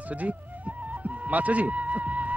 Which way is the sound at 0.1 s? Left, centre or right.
Right.